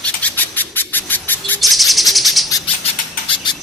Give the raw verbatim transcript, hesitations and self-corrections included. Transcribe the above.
(no speech)